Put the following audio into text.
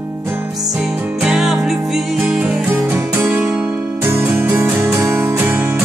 Вовсе не в любви.